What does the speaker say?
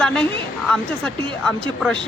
जाणंही आमच्यासाठी आमचे प्रश्न.